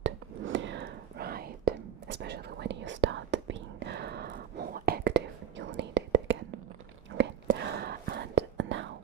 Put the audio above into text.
Right? Especially when you start being more active, you'll need it again. Okay, and now.